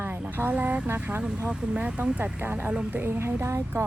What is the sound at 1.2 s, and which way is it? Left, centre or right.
Speech, right.